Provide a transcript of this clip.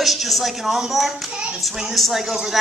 Just like an armbar, and swing this leg over that.